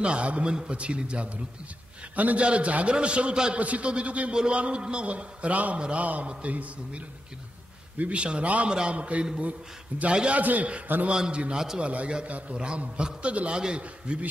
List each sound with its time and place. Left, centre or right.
0.0 s a man's voice: right
2.1 s a man's voice: right
2.4 s a man's voice: right
3.5 s a man's voice: right
8.0 s a man's voice: right
11.1 s a man's voice: right
11.8 s a man's voice: right
12.5 s a man's voice: right